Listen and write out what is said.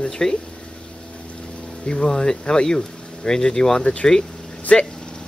The treat? You want it? How about you? Ranger, do you want the treat? Sit!